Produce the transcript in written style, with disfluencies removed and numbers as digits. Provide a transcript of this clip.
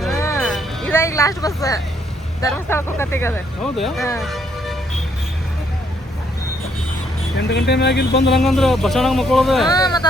ಇದ ಈಗ last bus ಧರ್ಮಸ್ಥಳಕ್ಕೆ ಹೋಗತ್ತೀಗ ಅದ. ಹೌದಾ? 8 ಗಂಟೆ ಮ್ಯಾಗ ಇಲ್ಲಿ ಬಂದ್ರೆ ಹಂಗಂದ್ರ ಬಸವಣ್ಣಗ ಮಕ್ಕೊಳ್ಳೋದು. ಮತ್ತೆ.